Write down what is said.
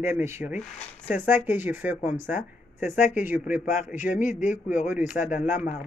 Mes chéris, c'est ça que je fais comme ça. C'est ça que je prépare. J'ai mis deux cuillerées de ça dans la marmite.